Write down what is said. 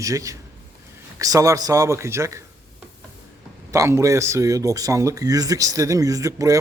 Kısalar sağa bakacak. Tam buraya sığıyor 90'lık. Yüzlük istedim. Yüzlük buraya.